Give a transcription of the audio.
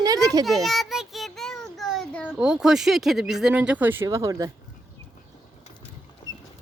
Nerede kedi? Ayağda kedi gördüm. O koşuyor kedi, bizden önce koşuyor bak orada.